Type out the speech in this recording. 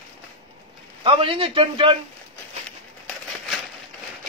39 cho Trinh Trinh.